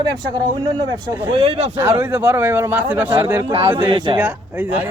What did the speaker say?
ব্যবসা করো, অন্য অন্য ব্যবসা করো। আর ওই যে বড় ভাই বলো মাছের ব্যবসা করে কোটি বেশি গা। ওই যে।